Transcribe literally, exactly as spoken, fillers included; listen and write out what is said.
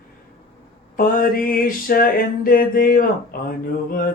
പരീക്ഷ എന്റെ ദൈവം അനുവ.